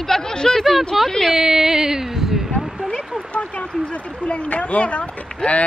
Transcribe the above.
Pas grand chose, c'est un prank, mais. On connaît ton prank, hein, tu nous as fait le coup l'année dernière. Hein.